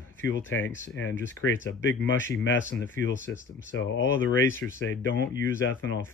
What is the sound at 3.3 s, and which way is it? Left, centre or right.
Speech, left.